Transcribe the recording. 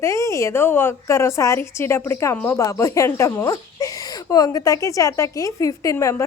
ఏదో ఒక్కరోసారి ఇచ్చేటప్పటికి అమ్మో బాబోయ్ అంటాము. వంగుతాకి చేతకి 15 మెంబర్స్.